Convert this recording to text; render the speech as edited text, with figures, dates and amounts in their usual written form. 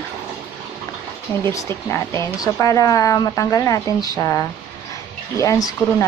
Yung lipstick natin. So, para matanggal natin siya, i-unscrew.